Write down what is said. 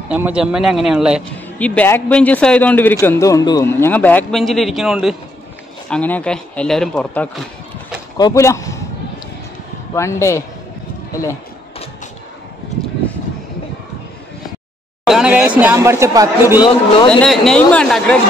നമ്മ ജമ്മനെ അങ്ങനെയാണല്ലേ. ഈ ബാക്ക് ബെഞ്ചസ് ആയതുകൊണ്ട് ഇവർക്ക് എന്തോ ഉണ്ട് തോന്നുന്നു. ഞങ്ങൾ ബാക്ക് ബെഞ്ചിൽ ഇരിക്കണോണ്ട് അങ്ങനെയൊക്കെ എല്ലാവരും പുറത്താക്കും. കുഴപ്പമില്ല, വൺ ഡേ അല്ലേ. ഇതാണ് ഗൈസ് ഞാൻ പഠിച്ച 10 ബി. എന്റെ നെയിം വേണ്ട, ഗ്രേഡ്.